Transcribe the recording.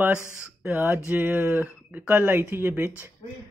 पास आज कल आई थी ये बेच।